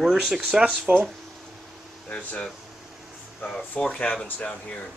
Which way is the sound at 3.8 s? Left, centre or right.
Left.